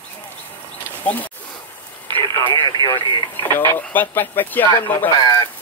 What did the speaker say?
ผม 12แยก TOT เดี๋ยวไปเคลียร์คนมึงไป